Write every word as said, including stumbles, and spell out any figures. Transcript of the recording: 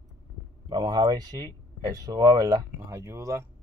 Vamos a ver si el S O A, ¿verdad?, nos ayuda.